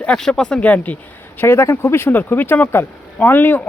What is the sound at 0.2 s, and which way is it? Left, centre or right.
Speech, centre.